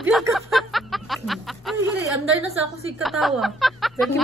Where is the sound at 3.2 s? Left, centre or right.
Centre.